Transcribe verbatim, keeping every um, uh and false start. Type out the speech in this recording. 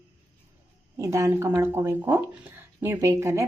ನಿಧಾನಕ್ಕೆ ಮಾಡ್ಕೋಬೇಕು. ನೀವು ಬೇಕಾದರೆ.